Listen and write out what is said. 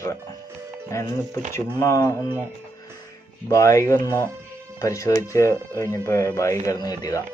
ഞാൻ ഇന്നിപ്പോൾ ചുമ്മാ ഒന്ന് ബാഗൊന്ന് പരിശോധിച്ച് കഴിഞ്ഞപ്പോൾ ബാഗ് കിടന്ന് കിട്ടിയതാണ്.